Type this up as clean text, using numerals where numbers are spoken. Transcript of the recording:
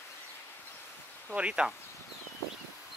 Qué bonita.